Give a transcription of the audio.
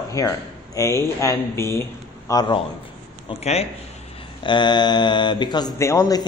Here, A and B are wrong, okay? Because the only